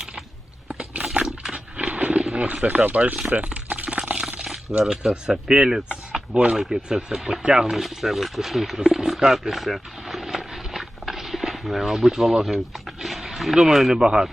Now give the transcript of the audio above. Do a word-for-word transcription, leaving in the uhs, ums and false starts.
Ось така, бачите. Зараз це все пелець, бойлики це все потягнуть в себе, почнуть розпускатися. Не, мабуть, вологи, думаю, небагато.